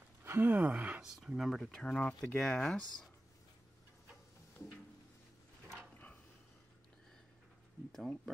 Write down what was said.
Just remember to turn off the gas. Don't